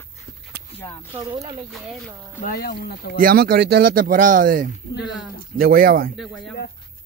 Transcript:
Ya. Con una me lleno. Vaya una te voy a Digamos que ahorita es la temporada de guayaba. De guayaba.